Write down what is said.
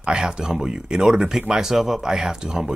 I have to humble you. In order to pick myself up, I have to humble